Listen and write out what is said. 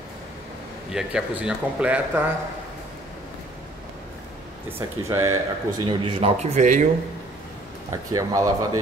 E aqui a cozinha completa. Esse aqui já é a cozinha original que veio. Aqui é uma lavanderia.